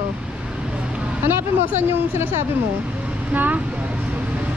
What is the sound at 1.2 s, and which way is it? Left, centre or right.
Speech, right.